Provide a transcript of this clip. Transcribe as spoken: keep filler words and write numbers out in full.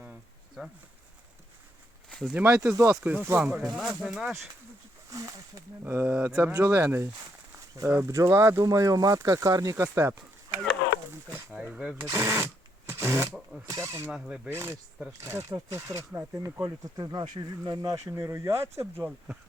Все? Знімайте з доскою, з планкою. Ну що, Коля, наш не наш. Е, Це бджолиний. Е, Бджола, думаю, матка Карніка Степ. А і ви вже степом, степом наглибили страшне. Це, це, це страшне. Ти, Миколі, то ти наші, на наші не рояться бджоли.